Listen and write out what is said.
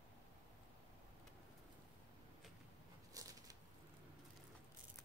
(no speech)